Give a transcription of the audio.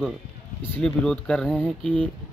इसलिए विरोध कर रहे हैं कि।